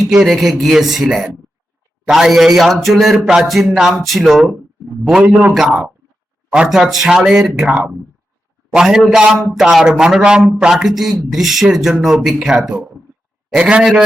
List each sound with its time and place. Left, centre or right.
0.1 s speech: centre
5.2 s a man's voice: right
5.5 s speech: centre